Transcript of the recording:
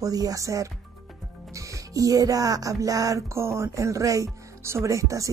Podía hacer, y era hablar con el rey sobre esta